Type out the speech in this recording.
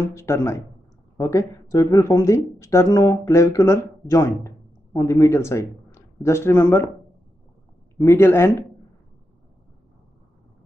Sterni. Okay, so it will form the sternoclavicular joint on the medial side. Just remember, medial end.